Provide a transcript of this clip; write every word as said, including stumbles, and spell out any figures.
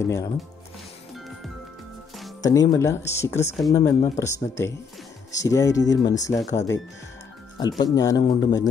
തന്നെയാണ്. തന്നെയുമല്ല, ശീഘ്രസ്ഖലനം എന്ന പ്രശ്നത്തെ ശരിയായ രീതിയിൽ മനസ്സിലാക്കാതെ അല്പജ്ഞാനം കൊണ്ട് മരുന്ന്